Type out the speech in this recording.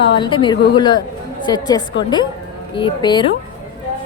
కావాలంటే మీరు గూగుల్లో సెర్చ్ చేసుకోండి ఈ పేరు.